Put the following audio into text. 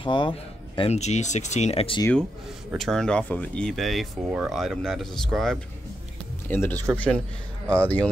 MG16XU, returned off of eBay for item not as described. In the description, the only